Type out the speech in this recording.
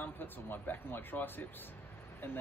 Armpits or my back of my triceps in